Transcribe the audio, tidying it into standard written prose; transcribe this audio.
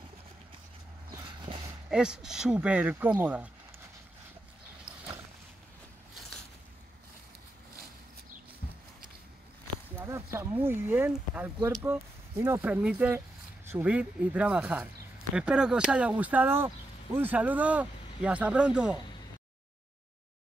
Es súper cómoda. Se adapta muy bien al cuerpo y nos permite subir y trabajar. Espero que os haya gustado. Un saludo y hasta pronto.